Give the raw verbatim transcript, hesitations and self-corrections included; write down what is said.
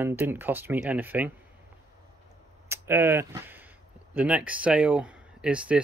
And didn't cost me anything. Uh, the next sale is this.